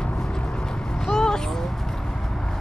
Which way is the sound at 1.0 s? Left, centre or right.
Centre.